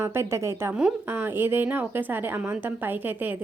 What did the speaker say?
పెద్దగా అవుతాము. ఏదైనా ఒకేసారి అమాంతం పైకి అయితే.